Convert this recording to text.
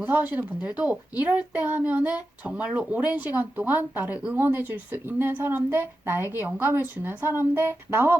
무서워하시는 분들도 이럴 때 하면은 정말로 오랜 시간 동안 나를 응원해 줄 수 있는 사람들, 나에게 영감을 주는 사람들, 나와